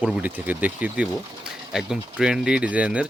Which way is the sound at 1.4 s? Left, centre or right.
Centre.